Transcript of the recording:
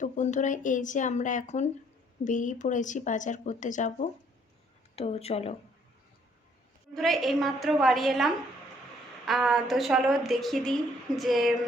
তো বন্ধুরা, এই যে আমরা এখন বেরিয়ে পড়েছি, বাজার করতে যাব। তো চলো বন্ধুরা, এইমাত্র বাড়ি এলাম। তো চলো দেখিয়ে দিই যে।